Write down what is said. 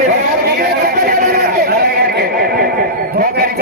గారికి.